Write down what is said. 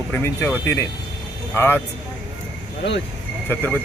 प्रेमींच्या वतीने आज छत्रपती.